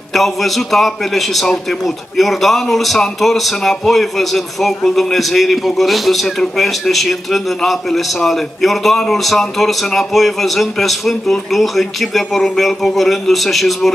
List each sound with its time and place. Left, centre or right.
0.1 s a man's voice: centre